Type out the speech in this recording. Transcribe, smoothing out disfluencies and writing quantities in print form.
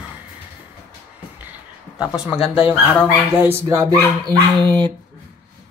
Tapos maganda yung araw ngayon guys. Grabe rin init.